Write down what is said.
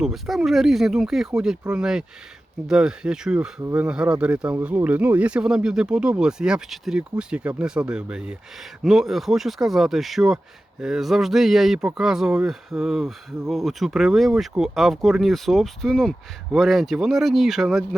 Там вже різні думки ходять про неї. Да, я чую, виноградарі там висловлюють. Ну, якщо вона мені не подобалась, я б 4 кустика б не садив би її. Ну, хочу сказати, що завжди я їй показував оцю прививочку, а в корні собственному варіанті вона раніше, на